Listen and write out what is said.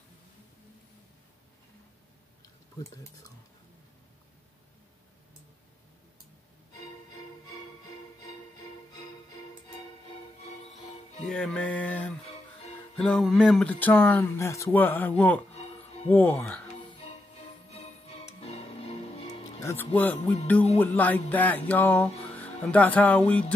Put that song. Yeah, man. You know, remember the time, that's what I wrote. War. That's what we do it like that, y'all. And that's how we do.